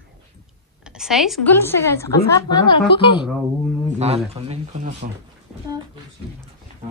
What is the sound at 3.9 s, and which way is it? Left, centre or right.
Speech, centre.